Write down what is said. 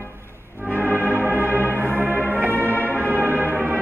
(no speech)